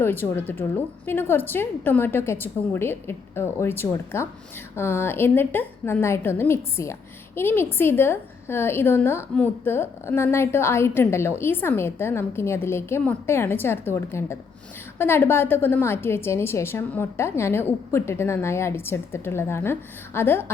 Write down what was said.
ഒഴിച്ചു കൊടുത്തിട്ടുള്ളൂ. പിന്നെ കുറച്ച് ടൊമാറ്റോ കെച്ചപ്പും കൂടി ഒഴിച്ചു കൊടുക്കാം. എന്നിട്ട് നന്നായിട്ടൊന്ന് മിക്സ് ചെയ്യാം. ഇനി മിക്സ് ചെയ്ത് ഇതൊന്ന് മൂത്ത് നന്നായിട്ട് ആയിട്ടുണ്ടല്ലോ. ഈ സമയത്ത് നമുക്കിനി അതിലേക്ക് മുട്ടയാണ് ചേർത്ത് കൊടുക്കേണ്ടത്. അപ്പോൾ നടുഭാഗത്തൊക്കെ ഒന്ന് മാറ്റി വെച്ചതിന് ശേഷം മുട്ട ഞാൻ ഉപ്പിട്ടിട്ട് നന്നായി അടിച്ചെടുത്തിട്ടുള്ളതാണ്. അത്.